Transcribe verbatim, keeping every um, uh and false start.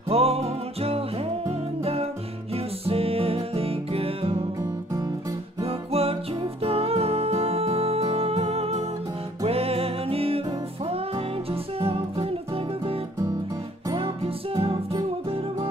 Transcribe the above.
Hold your hand out, you silly girl. Look what you've done. When you find yourself in the thick of it, help yourself to a bit of